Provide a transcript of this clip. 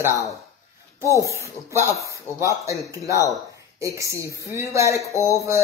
Poef, paf, wat een knal. Ik zie vuurwerk over.